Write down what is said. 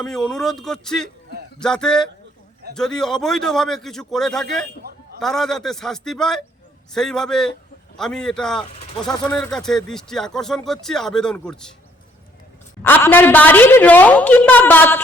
আমি অনুরোধ করছি যাতে যদি অবৈধভাবে কিছু করে থাকে তারা যাতে শাস্তি পায়, সেইভাবে আমি এটা প্রশাসনের কাছে দৃষ্টি আকর্ষণ করছি, আবেদন করছি। আপনার বাড়ির রং কিংবা।